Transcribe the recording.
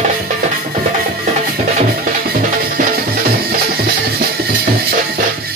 (no speech)